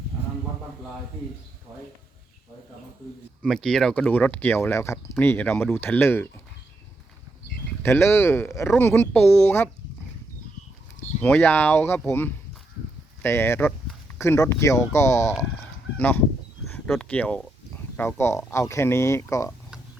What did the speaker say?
อันนั้นวัดบ้านปลายที่ถอย กลับมาคืน เมื่อกี้เราก็ดูรถเกี่ยวแล้วครับ นี่เรามาดูเทรลเลอร์ เทรลเลอร์รุ่นคุณปู่ครับ หัวยาวครับผม แต่รถขึ้นรถเกี่ยวก็ เนาะ รถเกี่ยวเราก็เอาแค่นี้ก็